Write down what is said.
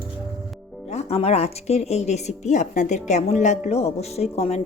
আমার আজকের এই রেসিপি আপনাদের কেমন লাগলো অবশ্যই কমেন্ট।